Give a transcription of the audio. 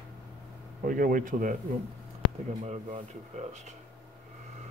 Oh, we gotta wait till that. Oh, I think I might have gone too fast.